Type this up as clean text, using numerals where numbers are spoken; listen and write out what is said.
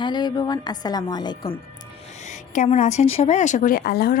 Hello everyone, আসসালামু আলাইকুম। কেমন আছেন সবাই? আশা করি আল্লাহর